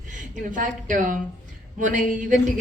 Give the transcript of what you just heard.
In fact ಮೊನ್ನೆ ಈವೆಂಟಿಗೆ.